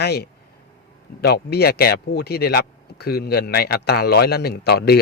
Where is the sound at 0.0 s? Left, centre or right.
Left.